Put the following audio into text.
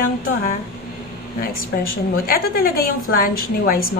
Lang to ha, ng expression mode. Ito talaga yung flange ni Wisma.